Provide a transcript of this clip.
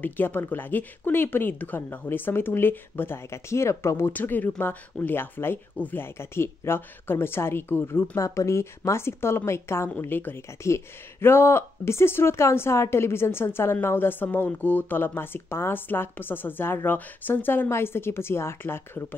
विज्ञापनको लागि कुनै पनि दुःख नहुने समेत उनले बताएका थिए र प्रमोटरकै रूपमा उनले आफूलाई उभ्याएका थिए र कर्मचारीको रूपमा पनि मासिक तलबमै काम उनले गरेका थिए। र विशेष स्रोतका अनुसार टेलिभिजन सञ्चालन नआउँदासम्म उनको तलब मासिक 5,50,000 र सञ्चालनमा आइसकेपछि 8 लाख रुपैयाँ।